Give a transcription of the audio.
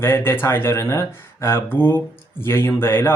Ve detaylarını bu yayında ele